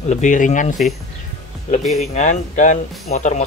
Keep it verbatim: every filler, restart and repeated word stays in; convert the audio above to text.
Lebih ringan sih, lebih ringan, dan motor-motor.